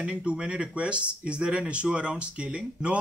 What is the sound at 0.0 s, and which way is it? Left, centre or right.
Speech, right.